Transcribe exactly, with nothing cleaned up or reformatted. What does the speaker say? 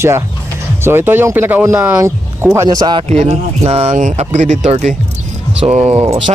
Siya. So ito yung pinakaunang kuha niya sa akin ng upgraded turkey. So.